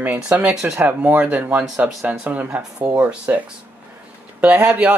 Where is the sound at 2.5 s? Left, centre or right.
Centre.